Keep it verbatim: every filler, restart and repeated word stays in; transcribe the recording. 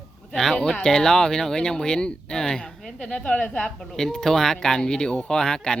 เอาอดใจรอพี่น้องเอ้ยยังบ่เห็นเอ้ย เห็นแต่ในโทรศัพท์บ่ลูก เห็นโทรหากันวิดีโอคอลหากัน